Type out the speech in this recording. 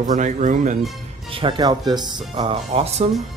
Overnight room and check out this awesome